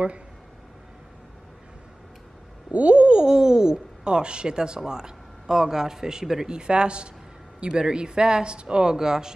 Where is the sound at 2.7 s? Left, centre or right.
Right.